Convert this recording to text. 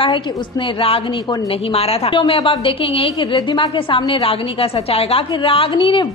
है कि उसने रागिनी को नहीं मारा था। शो में अब आप देखेंगे कि रिद्धिमा के सामने रागिनी का सच आएगा कि रागिनी ने